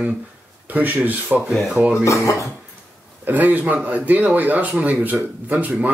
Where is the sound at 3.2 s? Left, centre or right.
Right.